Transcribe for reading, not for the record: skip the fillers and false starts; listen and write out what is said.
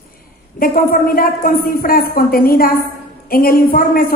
De conformidad con cifras contenidas en el informe.